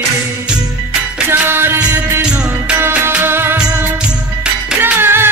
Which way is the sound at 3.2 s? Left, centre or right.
Right.